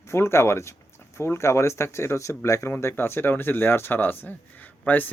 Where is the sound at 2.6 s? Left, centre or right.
Left.